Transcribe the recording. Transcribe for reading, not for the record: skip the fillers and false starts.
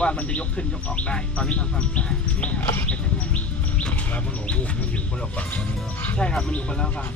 ว่ามันจะยกขึ้นยกออกได้ ตอนนี้ทำความสะอาดเนี่ยครับก็จะง่าย แล้วมันออกลูกมันอยู่คนละฝั่งวันนี้เนาะ ใช่ครับมันอยู่คนละฝั่ง